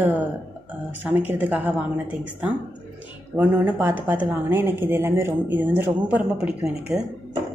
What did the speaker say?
சமைக்கிறதுக்காக வாங்கின திங்ஸ் தான். ஒன்று ஒன்று பார்த்து பார்த்து வாங்கினேன். எனக்கு இது எல்லாமே இது வந்து ரொம்ப ரொம்ப பிடிக்கும் எனக்கு.